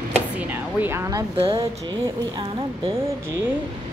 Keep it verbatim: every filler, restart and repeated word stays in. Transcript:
So, you know, we on a budget, we on a budget.